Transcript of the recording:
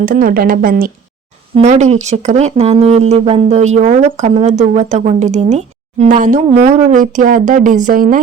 ಅಂತ ನೋಡೋಣ ಬನ್ನಿ. ನೋಡಿ ವೀಕ್ಷಕರೇ, ನಾನು ಇಲ್ಲಿ ಒಂದು 7 ಕಮಲದ ಹೂವು ತಗೊಂಡಿದ್ದೀನಿ. ನಾನು 3 ರೀತಿಯಾದ ಡಿಸೈನ.